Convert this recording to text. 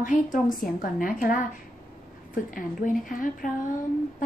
ให้ตรงเสียงก่อนนะแคล่า ฝึกอ่านด้วยนะคะ พร้อมไป